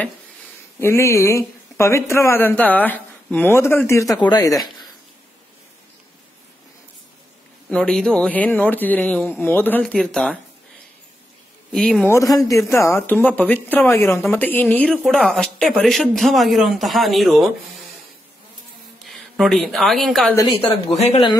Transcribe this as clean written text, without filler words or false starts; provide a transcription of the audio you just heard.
ಇಲ್ಲಿ ಪವಿತ್ರವಾದಂತ ಮೋದ್ಗಲ್ ತೀರ್ಥ ಕೂಡ ಇದೆ ನೋಡಿ. ಇದು ಏನ್ ನೋಡ್ತಿದ್ದೀರಿ ನೀವು, ಮೋದ್ಗಲ್ ತೀರ್ಥ. ಈ ಮೋದ್ಗಲ್ ತೀರ್ಥ ತುಂಬಾ ಪವಿತ್ರವಾಗಿರುವಂತ, ಮತ್ತೆ ಈ ನೀರು ಕೂಡ ಅಷ್ಟೇ ಪರಿಶುದ್ಧವಾಗಿರುವಂತಹ ನೀರು ನೋಡಿ. ಆಗಿನ ಕಾಲದಲ್ಲಿ ಈ ತರ ಗುಹೆಗಳನ್ನ.